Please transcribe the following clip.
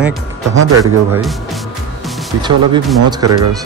कहाँ बैठ गए हो भाई? पीछे वाला भी मौज करेगा।